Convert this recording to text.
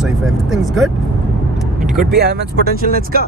So if everything's good, it could be Ahmed's potential next car.